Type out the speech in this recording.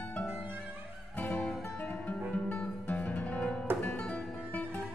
(no speech)